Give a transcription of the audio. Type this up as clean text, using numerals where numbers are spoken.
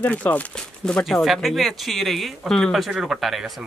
एकदम सॉफ्ट दुपट्टा और फैब्रिक भी अच्छी ही रहेगी और ट्रिपल शेड दुपट्टा रहेगा सर।